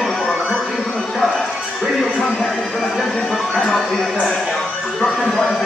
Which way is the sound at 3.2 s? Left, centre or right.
Centre.